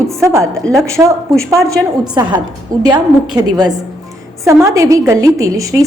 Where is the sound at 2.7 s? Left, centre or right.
Centre.